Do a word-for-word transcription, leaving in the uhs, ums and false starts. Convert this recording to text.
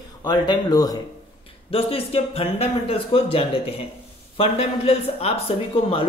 All time लो है। दोस्तों इसके फंडामेंटल्स को जान लेते हैं। फंडामेंटल्स आप सभी को मालूम।